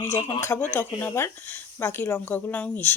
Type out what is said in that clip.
আমি যখন খাবো তখন আবার বাকি লঙ্কাগুলো আমি মিশিয়ে।